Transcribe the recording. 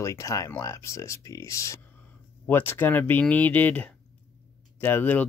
Time-lapse this piece. What's going to be needed? That little